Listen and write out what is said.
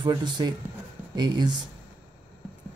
Were to say A is